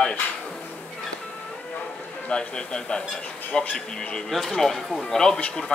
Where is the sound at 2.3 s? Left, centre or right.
Left.